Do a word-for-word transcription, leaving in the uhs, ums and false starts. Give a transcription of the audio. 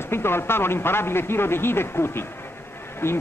Respinto dal palo l'imparabile tiro di Hidegkuti. In